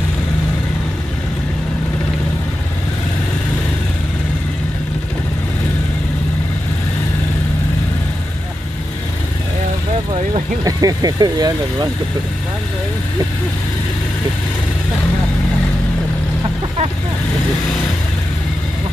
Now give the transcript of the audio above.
Ya, anda el banco. Banco.